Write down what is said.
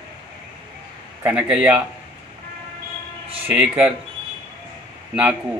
కనకయ్య, శేఖర్ నాకు.